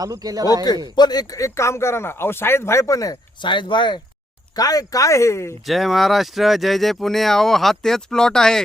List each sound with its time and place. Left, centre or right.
0.0 s a man's voice: right
0.9 s speech: left
4.5 s speech: left
5.6 s speech: centre